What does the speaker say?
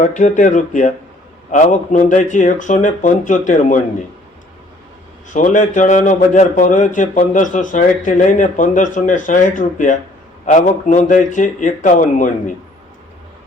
78 રૂપિયા. આવક નોંધાઈ છે 175 મણની. સોલે ચણાનો બજાર ભાવ રહ્યો છે 1560થી લઈને 1560 રૂપિયા. આવક નોંધાઈ છે 51 મણની.